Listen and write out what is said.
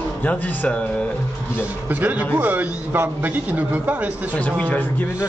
Bien dit ça, Guilhem. Parce que là, du coup, Baggy qui ne peut pas rester sur. J'avoue, il va jouer Game.